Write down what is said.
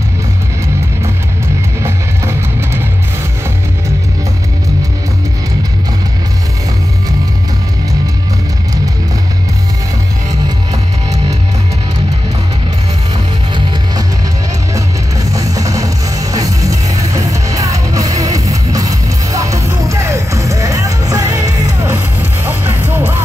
(no speech)